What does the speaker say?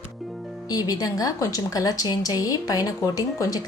ఈ విధంగా కొంచెం కలర్ చేంజ్ అయ్యి పైన కోటింగ్ కొంచెం.